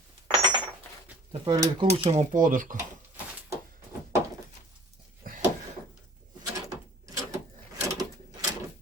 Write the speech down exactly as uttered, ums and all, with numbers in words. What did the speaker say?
Тепер відкручуємо подушку.